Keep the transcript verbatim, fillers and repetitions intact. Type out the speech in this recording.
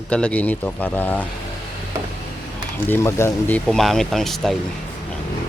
Kalagay nito para hindi mag hindi pumangit ang style.